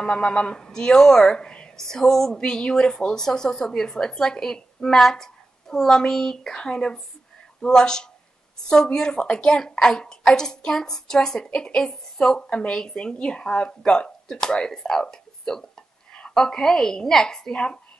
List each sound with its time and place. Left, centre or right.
0.0 s a woman's voice: centre
1.8 s a woman's voice: centre